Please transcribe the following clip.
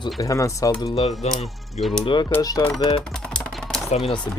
Hemen saldırılardan yoruluyor arkadaşlar ve staminası.